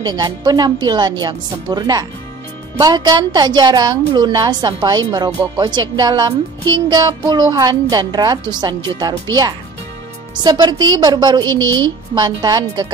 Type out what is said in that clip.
Dengan penampilan yang sempurna. Bahkan tak jarang Luna sampai merogoh kocek dalam hingga puluhan dan ratusan juta rupiah. Seperti baru-baru ini, mantan kekasih